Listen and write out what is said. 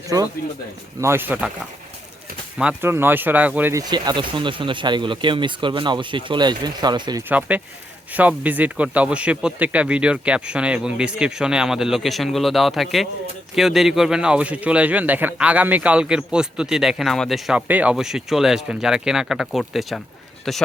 মাত্র 900 টাকা, মাত্র 900 টাকা করে দিচ্ছি এত সুন্দর সুন্দর শাড়িগুলো। কেউ মিস করবেন না, অবশ্যই চলে আসবেন সরাসরি শপে। সব ভিজিট করতে অবশ্যই প্রত্যেকটা ভিডিওর ক্যাপশনে এবং ডিসক্রিপশনে আমাদের লোকেশনগুলো দেওয়া থাকে, কেউ দেরি করবেন না, অবশ্যই চলে আসবেন। দেখেন আগামীকালকের প্রস্তুতি দেখেন আমাদের শপে, অবশ্যই চলে আসবেন যারা কেনাকাটা করতে চান। তো।